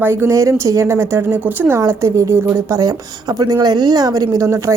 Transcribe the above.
വൈകുന്നേരം ചെയ്യേണ്ട മെത്തേഡിനെ കുറിച്ച് നാളത്തെ വീഡിയോയിലൂടെ പറയാം. അപ്പോൾ നിങ്ങളെല്ലാവരും ഇതൊന്ന് ട്രൈ.